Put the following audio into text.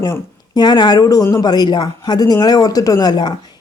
ഞാൻ ആരോടും ഒന്നും പറയില്ല. അത് നിങ്ങളെ ഓർത്തിട്ടൊന്നുമല്ല.